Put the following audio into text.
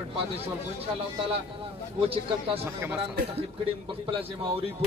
پاتې شول، خو ان شاء الله تعالی و چې کوم تاسو ممبران منتخب کړي، موږ خپله ذمہواري.